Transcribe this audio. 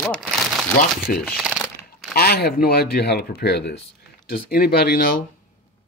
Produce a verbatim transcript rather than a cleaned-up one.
Rockfish. I have no idea how to prepare this. Does anybody know?